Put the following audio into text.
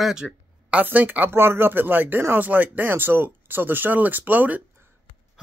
Tragic. I think I brought it up at like dinner. I was like, damn, so the shuttle exploded?